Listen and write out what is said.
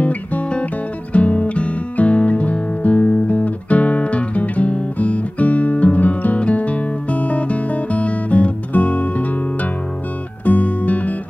(no speech)